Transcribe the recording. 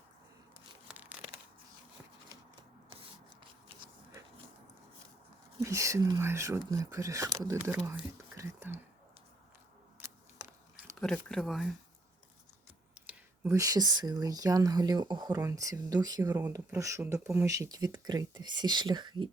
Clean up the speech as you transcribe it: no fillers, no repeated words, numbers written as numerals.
Більше немає жодної перешкоди, дорога відкрита. Перекриваю. Вищі сили, янголів, охоронців, духів роду, прошу, допоможіть відкрити всі шляхи.